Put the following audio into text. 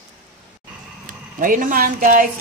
Ngayon naman guys,